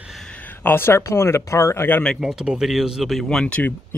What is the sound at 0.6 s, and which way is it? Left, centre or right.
Speech, left.